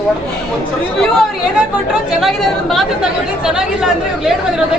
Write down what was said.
Review ಅವ್ರು ಏನೇ ಕೊಟ್ಟರು ಚೆನ್ನಾಗಿದೆ ಅಂದ್ರೆ ಮಾತ್ರ ತಗೊಳ್ಳಿ, ಚೆನ್ನಾಗಿಲ್ಲ ಅಂದ್ರೆ ಇವ್ರು ಲೇಟ್ ಬಂದಿರೋದಕ್ಕೆ.